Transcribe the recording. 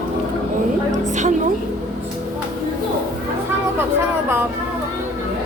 응? 상어? 상어밥, 상어밥.